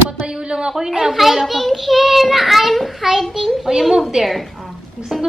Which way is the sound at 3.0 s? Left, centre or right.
Centre.